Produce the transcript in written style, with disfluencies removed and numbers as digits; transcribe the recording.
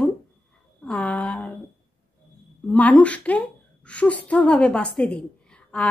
আর মানুষকে সুস্থভাবে বাঁচতে দিন। আর।